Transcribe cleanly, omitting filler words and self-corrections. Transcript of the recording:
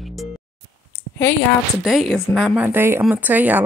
Hey y'all, today is not my day. I'm gonna tell y'all.